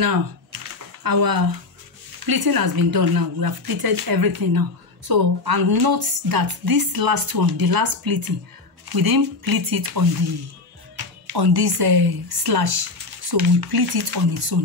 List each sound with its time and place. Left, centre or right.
0.0 s speech: right
11.3 s speech: right